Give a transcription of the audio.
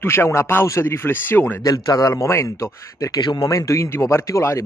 Tu c'hai una pausa di riflessione dettata dal momento, perché c'è un momento intimo particolare.